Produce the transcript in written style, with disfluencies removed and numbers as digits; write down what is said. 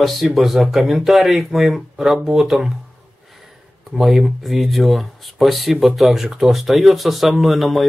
Спасибо за комментарии к моим работам, к моим видео. Спасибо также, кто остается со мной на моем.